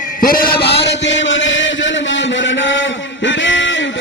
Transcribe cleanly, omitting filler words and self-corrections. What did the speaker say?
पुरला भारती म्हणे जन्मा मरण. उठा.